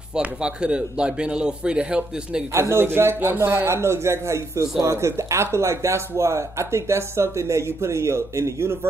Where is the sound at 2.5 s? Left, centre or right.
Right.